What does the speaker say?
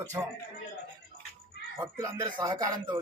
ఉత్సవం భక్తులందరి సహకారంతో.